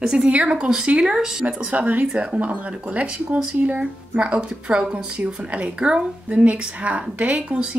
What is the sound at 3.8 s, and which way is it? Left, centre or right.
Speech, right.